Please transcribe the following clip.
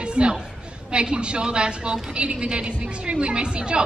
Herself, making sure that, well, eating the dead is an extremely messy job.